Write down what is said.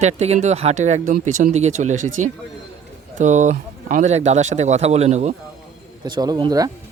হাঁটতে কিন্তু হাটের একদম পেছন দিকে চলে এসেছি। তো আমাদের এক দাদার সাথে কথা বলে নেব। তো চলো বন্ধুরা।